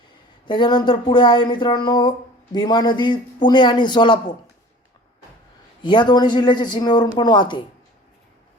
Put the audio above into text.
त्याच्यानंतर पुढे आहे मित्रांनो, भीमा नदी पुणे आणि सोलापूर या दोन्ही जिल्ह्याच्या सीमेवरून पण वाहते.